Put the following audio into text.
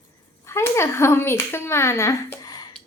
ไพ่ The Hermit ขึ้นมานะ